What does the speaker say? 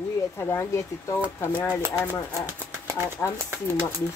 Wait and get it out, cause I'm steam up this.